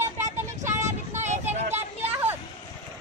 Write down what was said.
प्राथमिक शाळा बितनाळ येथे विद्यार्थी आहोत.